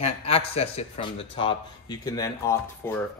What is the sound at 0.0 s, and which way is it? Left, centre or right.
A man's voice, centre.